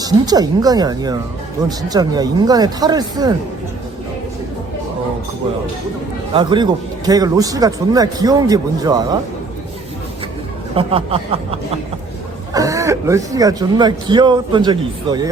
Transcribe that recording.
진짜 인간이 아니야. 넌 진짜 그냥 인간의 탈을 쓴 그거야. 아, 그리고 걔가 로시가 존나 귀여운 게 뭔 줄 알아? 로시가 존나 귀여웠던 적이 있어. 얘가.